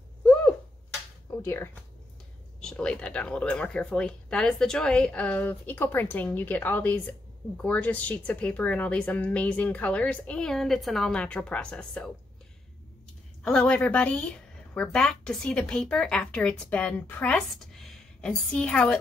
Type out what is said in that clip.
Ooh! Oh dear. Should have laid that down a little bit more carefully. That is the joy of ecoprinting. You get all these gorgeous sheets of paper and all these amazing colors, and it's an all-natural process. So, hello everybody. We're back to see the paper after it's been pressed and see how it